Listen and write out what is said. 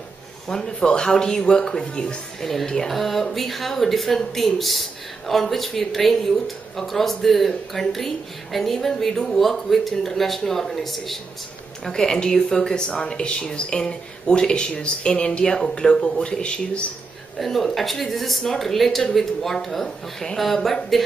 Wonderful. How do you work with youth in India? We have different themes on which we train youth across the country, and even we do work with international organizations. Okay, and do you focus on water issues in India or global water issues? No, actually this is not related with water. Okay. But they